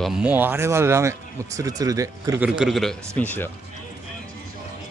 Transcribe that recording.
もうあれはダメ。もうツルツルでくるくるくるくるスピンしちゃう。